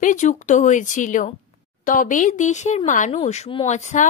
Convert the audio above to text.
যুক্ত হয়েছিল। তবে দেশের মানুষ মশা।